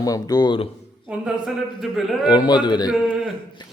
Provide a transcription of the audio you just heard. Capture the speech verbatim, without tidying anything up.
Tamam, doğru. Ondan sonra bir de böyle Olmadı öyle. Mantıklı.